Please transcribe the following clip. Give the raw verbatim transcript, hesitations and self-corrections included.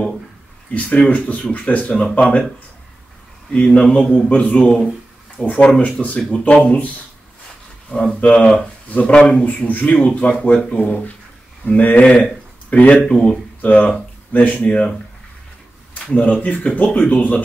Изтриваща се обществена памет и на много бързо оформяща се готовност да забравим услужливо това, което не е прието от днешния наратив, каквото и да означава.